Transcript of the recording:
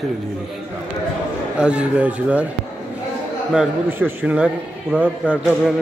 Eləyirik. Əziz izləyicilər, məcburi köçkünlər bura Bərdə rayonu.